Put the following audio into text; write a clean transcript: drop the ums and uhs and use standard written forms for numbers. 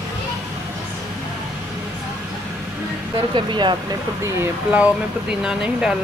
अगर कभी आपने पुलाव में पुदीना नहीं डाला।